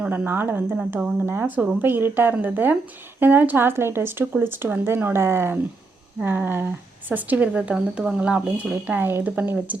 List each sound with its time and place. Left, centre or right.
0.1 s speech: right
8.7 s speech: right